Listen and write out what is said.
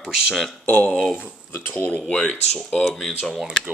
Of the total weight. So of means I want to go